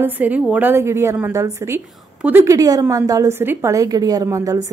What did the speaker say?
சரி, ஓடாத கடியாரமாக இருந்தாலும் சரி, புது கடியாரமாக இருந்தாலும் சரி, பழைய கடியாரமாக இருந்தாலும் சரி.